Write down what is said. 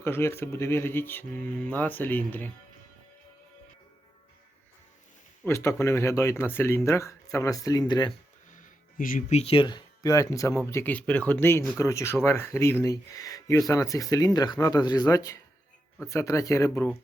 Покажу, як це буде виглядати на циліндрі. Ось так вони виглядають на циліндрах. Це в нас циліндри Юпітер 5, ну це, мабуть, якийсь переходний, ну, коротше, що верх рівний. І оце на цих циліндрах треба зрізати оце третє ребро.